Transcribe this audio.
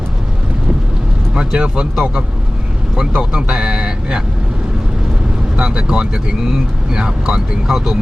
มาเจอฝนตกกับ ฝนตกตั้งแต่เนี่ย ตั้งแต่ก่อนจะถึงนะครับก่อนถึงเข้าตัว